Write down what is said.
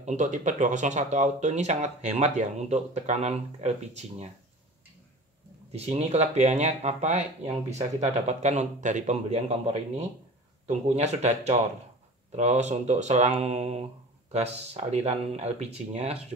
Untuk tipe 201 auto ini sangat hemat ya untuk tekanan LPG-nya. Di sini kelebihannya apa yang bisa kita dapatkan dari pembelian kompor ini? Tungkunya sudah cor. Terus untuk selang gas aliran LPG-nya.